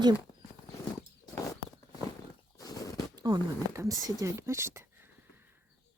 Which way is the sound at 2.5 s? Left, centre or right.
Left.